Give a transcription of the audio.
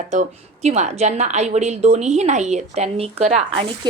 किंवा ज्यांना आईवडील दोन्हीही नाही आहेत त्यांनी करा आणि.